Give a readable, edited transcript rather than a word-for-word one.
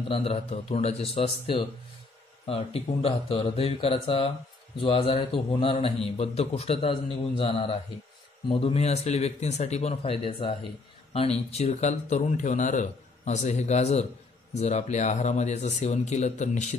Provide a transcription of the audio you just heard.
नियंत्रणात राहतं, तोंडाचे स्वास्थ्य टिकून राहतं, हृदयविकाराचा जो आजार आहे तो होणार नाही, बद्धकोष्ठता निघून जाणार आहे, मधुमेह असलेल्या व्यक्तींसाठी पण फायद्याचं आहे आणि चिरकाल तरुण ठेवणारं असं हे गाजर जर आपल्या आहारामध्ये याचं सेवन केलं तर निश्चित.